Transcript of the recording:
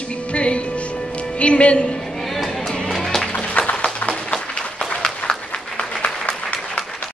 We pray. Amen.